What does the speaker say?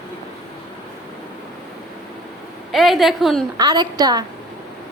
এই দেখুন আরেকটা।